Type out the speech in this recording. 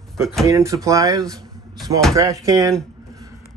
Put cleaning supplies, small trash can.